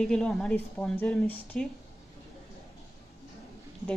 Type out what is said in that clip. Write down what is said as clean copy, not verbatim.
গেল আমার স্পঞ্জের মিষ্টি।